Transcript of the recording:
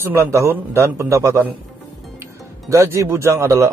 tahun dan pendapatan gaji Bujang adalah